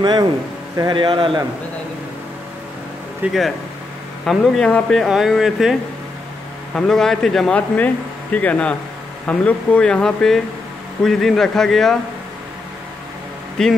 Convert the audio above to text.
मैं हूँ शहरयार आलम, ठीक है। हम लोग यहाँ पे आए हुए थे, हम लोग आए थे जमात में, ठीक है ना। हम लोग को यहाँ पे कुछ दिन रखा गया, 3।